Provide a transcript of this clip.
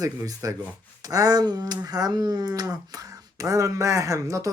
Rezygnuj z tego. No to.